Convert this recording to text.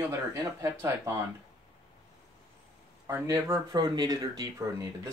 That are in a peptide bond are never protonated or deprotonated.